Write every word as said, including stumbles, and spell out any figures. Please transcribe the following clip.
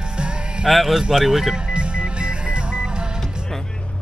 That was bloody wicked. Huh.